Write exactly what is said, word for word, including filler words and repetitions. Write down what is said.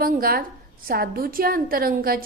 अभंगात साधूच्या अंतरंगाची.